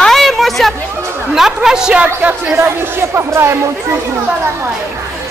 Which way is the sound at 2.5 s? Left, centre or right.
Right.